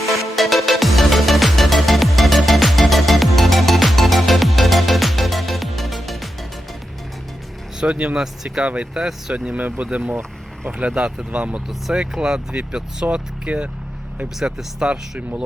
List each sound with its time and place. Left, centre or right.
0.3 s music: centre
7.8 s speech: right
9.0 s speech: centre
9.3 s speech: right
11.9 s speech: centre